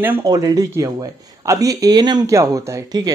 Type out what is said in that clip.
ANM already किया हुआ है। अब ये ANM क्या होता है, ठीक है।